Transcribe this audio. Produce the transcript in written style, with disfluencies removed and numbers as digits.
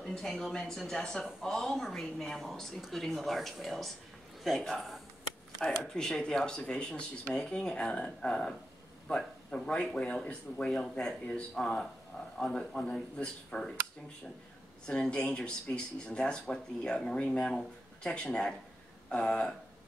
Entanglements and deaths of all marine mammals, including the large whales. I appreciate the observations she's making, but the right whale is the whale that is on the list for extinction. It's an endangered species, and that's what the Marine Mammal Protection Act.